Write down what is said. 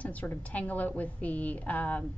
And sort of tangle it with the